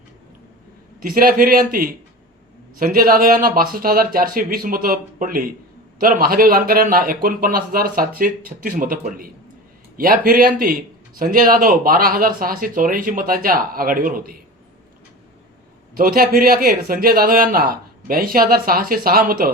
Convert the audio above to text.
तिसऱ्या फेरीअंती संजय जाधव यांना 62,420 मतं पडली, तर महादेव जानकर यांना 49,736 मतं पडली. या फेरीअंती संजय जाधव 12,684 मतांच्या आघाडीवर होते. चौथ्या फेरी अखेर संजय जाधव यांना 82,606 मतं.